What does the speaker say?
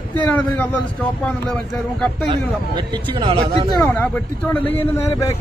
ാണ് ഇവർക്ക് അല്ല സ്റ്റോപ്പാന്നുള്ളത് മനസ്സിലായത്. കട്ട് ചെയ്ത് വെട്ടിച്ചോണ്ടല്ലെങ്കിൽ അതിന്റെ നേരെ ബാക്ക്.